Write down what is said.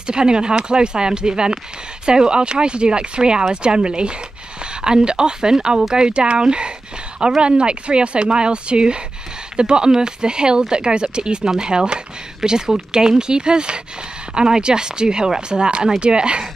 Depending on how close I am to the event. So I'll try to do like 3 hours generally, and often I will go down, I'll run like 3 or so miles to the bottom of the hill that goes up to Easton on the Hill, which is called Gamekeepers, and I just do hill reps of that, and I do it.